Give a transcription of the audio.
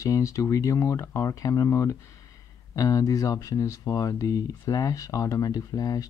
Change to video mode or camera mode. This option is for the flash, automatic flash.